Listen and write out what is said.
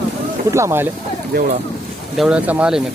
कुठला माल आहे? देवळा. देवळाचा माल आहे.